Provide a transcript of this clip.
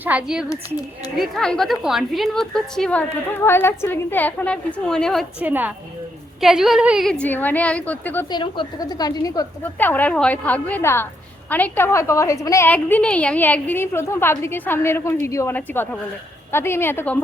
সাজিয়ে গুছিয়ে দেখো আমি কত কনফিডেন্ট বোধ করছি এবার। প্রথম ভয় লাগছিল, কিন্তু এখন আর কিছু মনে হচ্ছে না, ক্যাজুয়াল হয়ে গেছি। মানে আমি করতে করতে এরকম করতে করতে কন্টিনিউ করতে করতে আমার আর ভয় থাকবে না। অনেকটা ভয় কভার হয়েছে। মানে একদিনেই, আমি একদিনেই প্রথম পাবলিকের সামনে এরকম ভিডিও বানাচ্ছি কথা বলে, তাতেই আমি এত কম।